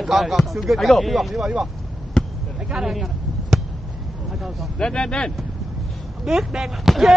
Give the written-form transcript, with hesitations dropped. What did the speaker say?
Còn still good. I go. Đi vào, đi vào, đi vào. I got it, I got it. I go, go. Then. Biết đen.